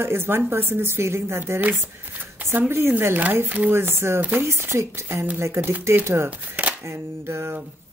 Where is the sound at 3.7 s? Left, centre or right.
Right.